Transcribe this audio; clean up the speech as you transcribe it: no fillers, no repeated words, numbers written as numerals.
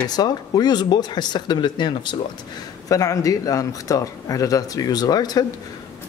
اليسار، و use both حيستخدم الاثنين نفس الوقت. فأنا عندي الآن مختار اعدادات use right head.